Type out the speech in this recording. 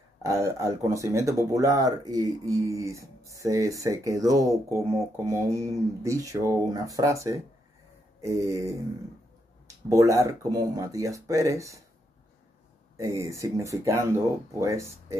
Al conocimiento popular y se quedó como un dicho, una frase, volar como Matías Pérez, significando pues.